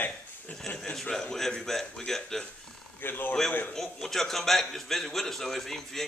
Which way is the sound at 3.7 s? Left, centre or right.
Centre.